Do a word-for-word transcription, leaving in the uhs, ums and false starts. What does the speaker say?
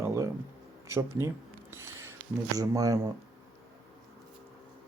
Але чоб ні. Ми вже маємо.